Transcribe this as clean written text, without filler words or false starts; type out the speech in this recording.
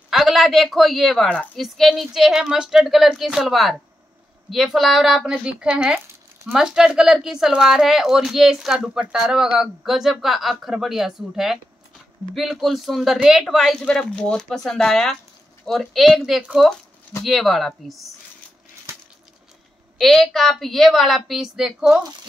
अगला देखो ये वाला, इसके नीचे है मस्टर्ड कलर की सलवार, ये फ्लावर आपने दिखे हैं, मस्टर्ड कलर की सलवार है और ये इसका दुपट्टा रहेगा। गजब का आखर बढ़िया सूट है, बिल्कुल सुंदर, रेट वाइज मेरा बहुत पसंद आया। और एक देखो ये वाला पीस, एक आप ये वाला पीस देखो।